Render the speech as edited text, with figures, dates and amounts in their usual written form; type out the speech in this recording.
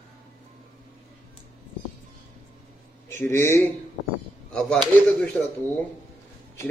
Tirei a vareta do extrator.